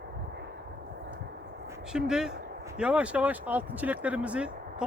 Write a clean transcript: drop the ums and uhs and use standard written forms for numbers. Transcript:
Şimdi yavaş yavaş altın çileklerimizi